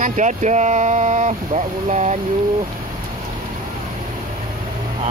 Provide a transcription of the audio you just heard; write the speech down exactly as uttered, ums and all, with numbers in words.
Dadah, Mbak Wulan yuk.